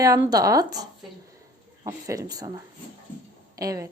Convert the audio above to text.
Ayağını da at. Aferin. Aferin sana. Evet.